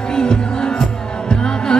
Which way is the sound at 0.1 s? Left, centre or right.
Left.